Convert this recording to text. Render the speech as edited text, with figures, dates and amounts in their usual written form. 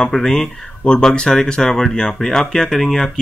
पर रहें और बाकी सारे का सारा वर्ड यहाँ पर है। आप क्या करेंगे, आप।